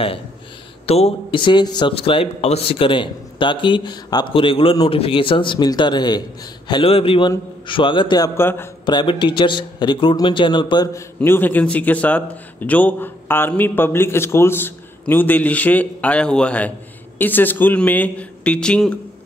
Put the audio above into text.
है तो इसे सब्सक्राइब अवश्य करें ताकि आपको रेगुलर नोटिफिकेशंस मिलता रहे। हेलो एवरीवन, स्वागत है आपका private teachers recruitment channel पर न्यू वैकेंसी के साथ, जो army public schools new Delhi से आया हुआ है। इस स्कूल में टीचिंग।